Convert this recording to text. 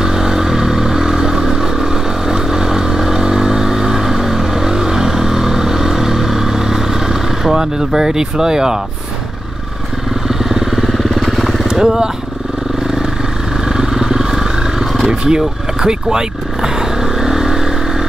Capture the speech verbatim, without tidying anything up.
Go on, little birdie, fly off. Ugh. Give you a quick wipe.